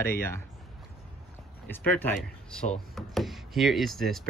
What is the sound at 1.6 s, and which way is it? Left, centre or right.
Speech, centre.